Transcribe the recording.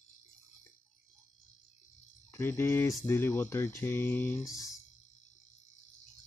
3 days daily water change.